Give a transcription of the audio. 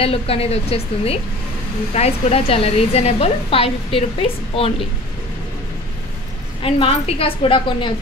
Look అనేది వచ్చేస్తుంది. Price కూడా చాలా reasonable, 550 rupees only. And maang tikas కూడా కొన్ని.